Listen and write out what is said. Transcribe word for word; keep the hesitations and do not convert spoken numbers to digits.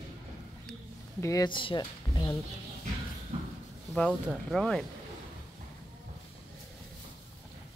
Geartsje en Wouter Rein.